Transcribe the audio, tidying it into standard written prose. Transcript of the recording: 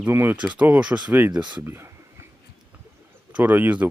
Думаю, чи з того щось вийде собі. Вчора їздив.